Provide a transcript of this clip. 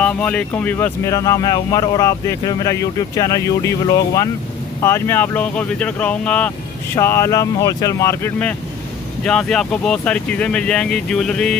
अस्सलामुअलैकुम व्यूअर्स, मेरा नाम है उमर और आप देख रहे हो मेरा YouTube channel UD vlog 1। आज मैं आप लोगों को विज़िट कराऊंगा शाह आलम होलसेल मार्केट में, जहां से आपको बहुत सारी चीज़ें मिल जाएंगी, ज्वेलरी।